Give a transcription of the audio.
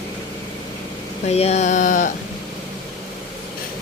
Kaya.